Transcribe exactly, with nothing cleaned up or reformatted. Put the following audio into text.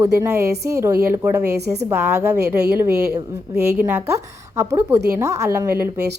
పుదీనా వేసి రొయ్యలు కూడా వేసేసి బాగా రొయ్యలు వే వేగినాక అప్పుడు పుదీనా, అల్లం వెల్లుల్లి పేస్ట్.